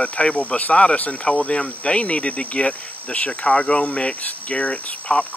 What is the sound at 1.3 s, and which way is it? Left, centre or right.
Speech, left.